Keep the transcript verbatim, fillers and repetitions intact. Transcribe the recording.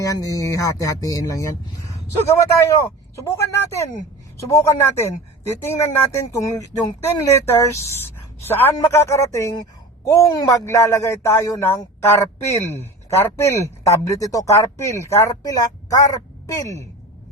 Yan, ihati-hatiin lang yan. So gawa tayo. Subukan natin. Subukan natin. Titingnan natin kung yung ten liters saan makakarating kung maglalagay tayo ng Karpil. Karpil. Tablet ito, Karpil. Karpil ah. Karpil.